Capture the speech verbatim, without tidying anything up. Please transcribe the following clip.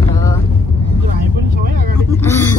हामी पनि छौँ है अगाडि।